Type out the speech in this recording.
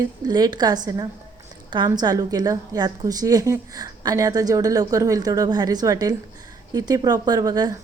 Late का असे ना काम चालू केलं, यात खुशी आहे. आणि आता जेवढं लवकर होईल तेवढं भारीच वाटेल. इथे प्रॉपर बघा.